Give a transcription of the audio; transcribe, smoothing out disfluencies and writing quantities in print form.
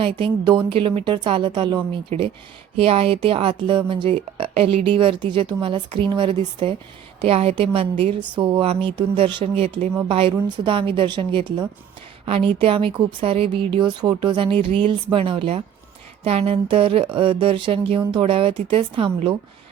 I think 2 kilometre चालत आलो आम्ही इकडे. हे आहे ते आतलं, म्हणजे LEDवरती जे तुम्हाला स्क्रीनवर दिसतंय ते आहे ते मंदिर. सो आम्ही इथून दर्शन घेतले, मग बाहेरूनसुद्धा आम्ही दर्शन घेतलं आणि इथे आम्ही खूप सारे व्हिडिओज, फोटोज आणि रील्स बनवल्या. त्यानंतर दर्शन घेऊन थोड्या वेळ तिथेच थांबलो.